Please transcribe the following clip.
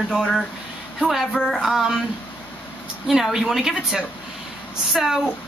Daughter, whoever, you know, you want to give it to. So